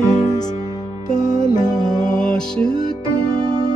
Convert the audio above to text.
तलाश।